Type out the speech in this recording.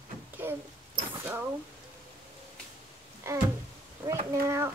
Okay, so, and right now.